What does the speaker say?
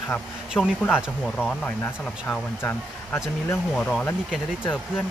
ครับช่วงนี้คุณอาจจะหัวร้อนหน่อยนะสำหรับชาววันจันทร์อาจจะมีเรื่องหัวร้อนและมีเกณฑ์จะได้เจอเพื่อน